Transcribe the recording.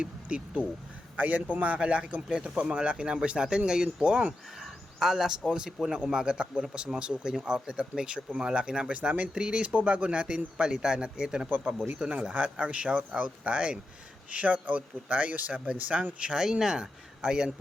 52. Ayan po mga kalaki, kompleto po ang mga lucky numbers natin. Ngayon po, alas 11 po ng umaga, takbo na po sa mga suki yung outlet at make sure po mga lucky numbers namin 3 days po bago natin palitan. At ito na po ang paborito ng lahat, ang shout out time. Shout out po tayo sa bansang China. Ayan po.